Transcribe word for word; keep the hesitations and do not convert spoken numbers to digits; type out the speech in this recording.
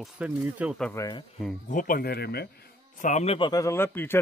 उससे नीचे उतर रहे हैं घुप अंधेरे में, सामने पता चल रहा है पीछे।